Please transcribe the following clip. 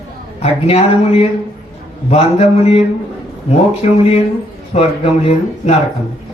అజ్ఞానము లేదు, బంధము లేదు, మోక్షము లేదు, స్వర్గము లేదు, నరకము.